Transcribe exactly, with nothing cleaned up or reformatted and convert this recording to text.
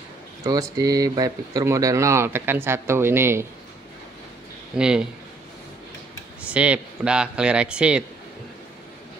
Terus di by picture mode nol tekan satu ini. Nih. Sip, udah clear exit.